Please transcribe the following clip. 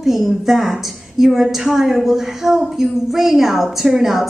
Hoping that your attire will help you ring out, turn out.